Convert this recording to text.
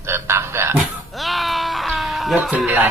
Tetangga. Ya jelas.